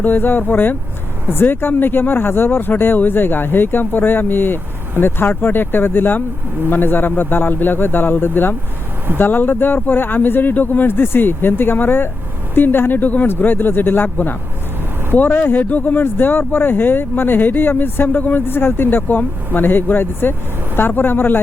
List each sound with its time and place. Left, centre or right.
0.0 s speech: left